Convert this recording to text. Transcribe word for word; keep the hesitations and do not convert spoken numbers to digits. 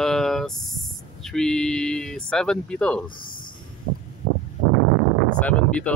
Three, seven beetles. Seven beetles.